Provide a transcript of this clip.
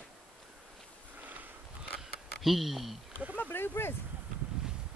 Hee. Look at my blueberries.